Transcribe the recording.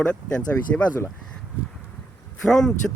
आवडत, त्यांचा विषय बाजूला. फ्रॉम.